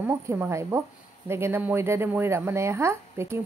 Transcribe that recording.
Mo kema ka·aibo. Dakena moidade moi ra·manaiaha. Baking